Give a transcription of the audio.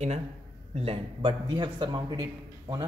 In a land, but we have surmounted it on a